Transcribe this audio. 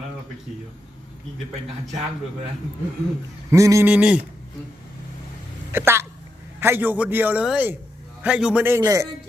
แล้วเราไปขี่ยิ่งจะไปงานช้างด้วยนะ นี่นี่นี่นี่ไอ้ตะให้อยู่คนเดียวเลย ให้อยู่มันเองแหละ